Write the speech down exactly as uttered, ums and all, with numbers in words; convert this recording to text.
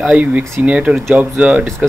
I vaccinator jobs discuss.